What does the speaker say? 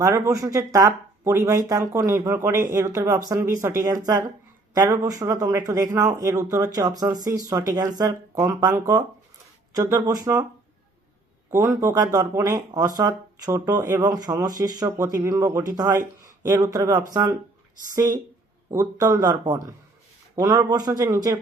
12 প্রশ্ন হচ্ছে তাপ পরিবাহিতাঙ্ক নির্ভর করে, এর উত্তর হবে অপশান বি সঠিক অ্যান্সার। 13 প্রশ্নটা তোমরা একটু দেখে নাও, এর উত্তর হচ্ছে অপশান সি সঠিক অ্যান্সার, কম্পাঙ্ক। 14 প্রশ্ন, কোন প্রকার দর্পণে অসৎ, ছোট এবং সমশীর্ষ প্রতিবিম্ব গঠিত হয়? এর উত্তর হবে অপশান সি উত্তল দর্পণ। 15 প্রশ্ন হচ্ছে নিচের